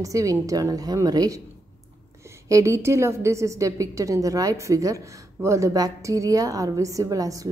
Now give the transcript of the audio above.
Internal hemorrhage. A detail of this is depicted in the right figure, where the bacteria are visible as